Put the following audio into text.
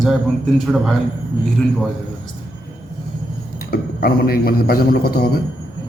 যায় এবং 300টা ভায়াল হিরোইন পাওয়া যায় তাদের কাছ থেকে। আনুমানিক মানে বাজার মূল্য কত হবে?